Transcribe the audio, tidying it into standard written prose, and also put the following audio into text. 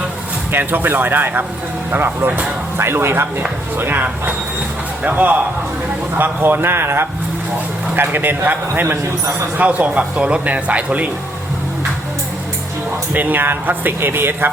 แกนโช้คเป็นรอยได้ครับสำหรับรถสายลุยครับนี่สวยงาม แล้วก็ บังโคลนหน้านะครับ กันกระเด็นครับ ให้มันเข้าทรงกับตัวรถในสาย touring เป็นงานพลาสติก ABS ครับ